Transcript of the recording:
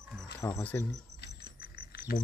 ถอกเอาเส้นนี้ มุม